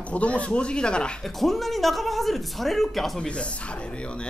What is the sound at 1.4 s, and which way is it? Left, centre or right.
Speech, centre.